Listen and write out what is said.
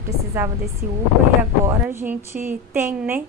Precisava desse UPA e agora a gente tem, né?